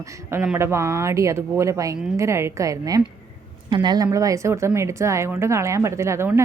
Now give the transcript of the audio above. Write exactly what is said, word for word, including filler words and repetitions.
നമ്മുടെ വാടി അതുപോലെ ഭയങ്കര അഴുക്കായിരുന്നേ. എന്നാലും നമ്മൾ പൈസ കൊടുത്ത് മേടിച്ചതായതുകൊണ്ട് കളയാൻ പറ്റത്തില്ല. അതുകൊണ്ട്.